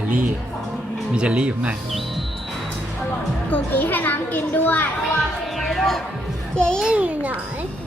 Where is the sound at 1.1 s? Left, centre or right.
Centre.